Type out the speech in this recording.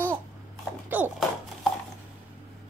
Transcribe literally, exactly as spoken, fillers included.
Tuh.